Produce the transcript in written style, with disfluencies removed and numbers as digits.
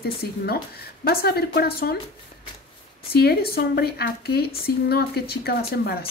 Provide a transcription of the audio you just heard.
Signo. Vas a ver, corazón, si eres hombre, a qué signo, a qué chica vas a embarazar.